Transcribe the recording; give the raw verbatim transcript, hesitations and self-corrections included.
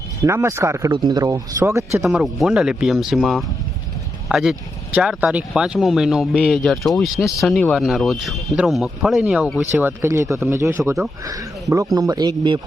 નમસ્કાર ખેડૂત મિત્રો, સ્વાગત છે તમારું ગોંડલ એપીએમસીમાં. આજે ચાર તારીખ, પાંચમો મહિનો, બે હજાર ચોવીસને શનિવારના રોજ મિત્રો, મગફળીની આવક વિશે વાત કરીએ તો તમે જોઈ શકો છો, બ્લોક નંબર એક બે.